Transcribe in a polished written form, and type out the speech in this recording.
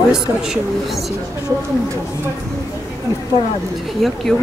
Вискочили всі. Як його